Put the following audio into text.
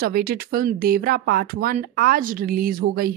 Awaited film Devara part 1 आज release हो गई।